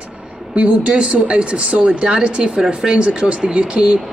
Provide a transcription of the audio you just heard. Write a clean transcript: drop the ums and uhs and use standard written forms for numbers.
We will do so out of solidarity for our friends across the UK.